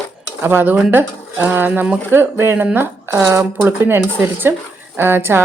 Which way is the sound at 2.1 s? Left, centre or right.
Right.